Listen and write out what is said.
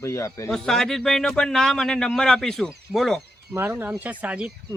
તો સાજિદભાઈનો પણ નામ અને નંબર આપીશું. બોલો. મારું નામ છે સાજિદ.